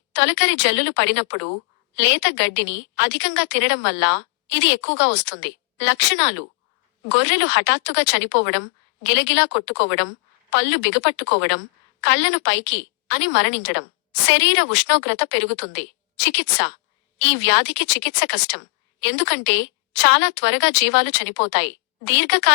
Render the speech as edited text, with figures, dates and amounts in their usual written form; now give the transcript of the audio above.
తొలకరి జల్లులు పడినప్పుడు లేత గడ్డిని అధికంగా తినడం వల్ల ఇది ఎక్కువగా వస్తుంది. లక్షణాలు: గొర్రెలు హఠాత్తుగా చనిపోవడం, గిలగిలా కొట్టుకోవడం, పళ్ళు బిగపట్టుకోవడం, కళ్లను పైకి అని మరణించడం. శరీర ఉష్ణోగ్రత పెరుగుతుంది. చికిత్స: ఈ వ్యాధికి చికిత్స కష్టం, ఎందుకంటే చాలా త్వరగా జీవాలు చనిపోతాయి. దీర్ఘకాల.